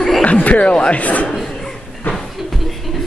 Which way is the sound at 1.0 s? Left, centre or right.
Left.